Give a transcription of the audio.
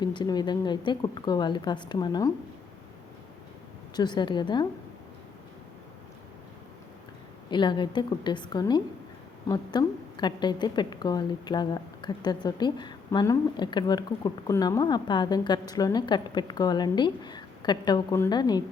చూపించిన విధంగా అయితే కుట్టుకోవాలి ఫస్ట్ మనం. చూసారు కదా, ఇలాగైతే కుట్టేసుకొని మొత్తం కట్ అయితే పెట్టుకోవాలి. ఇట్లాగా కత్తెరతోటి మనం ఎక్కడి వరకు కుట్టుకున్నామో ఆ పాదం ఖర్చులోనే కట్ పెట్టుకోవాలండి, కట్ అవ్వకుండా నీట్.